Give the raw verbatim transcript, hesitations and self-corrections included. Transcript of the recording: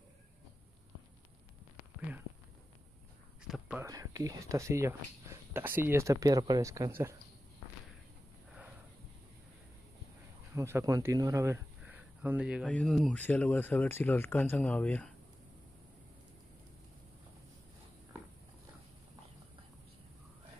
Vean, está padre aquí, esta silla, esta silla, esta piedra para descansar. Vamos a continuar a ver a dónde llegamos. Hay unos murciélagos, a ver si lo alcanzan a ver.